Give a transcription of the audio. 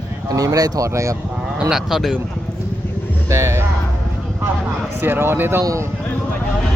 อันนี้ไม่ได้ถอดอะไรครับ น้ำหนักเท่าเดิม แต่ เสียร้อนนี่ต้อง